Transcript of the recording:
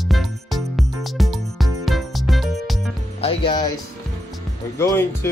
Hi guys, we're going to